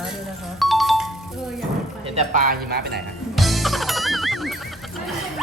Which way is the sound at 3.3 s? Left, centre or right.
Centre.